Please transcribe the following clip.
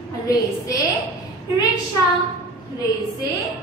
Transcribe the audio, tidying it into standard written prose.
रे से रिक्शा, रे से।